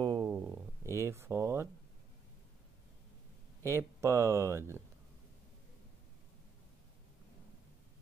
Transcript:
A for apple.